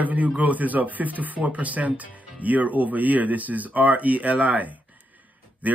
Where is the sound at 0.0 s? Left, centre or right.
Right.